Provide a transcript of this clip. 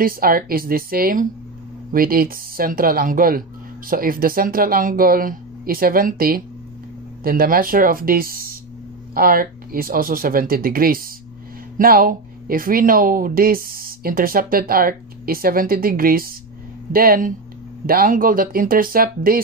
This arc is the same with its central angle. So if the central angle is 70, then the measure of this arc is also 70 degrees. Now, if we know this intercepted arc is 70 degrees, then the angle that intercepts this